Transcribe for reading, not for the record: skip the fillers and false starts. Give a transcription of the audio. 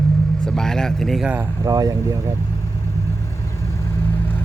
สบายแล้วทีนี้ก็รออย่างเดียวครับ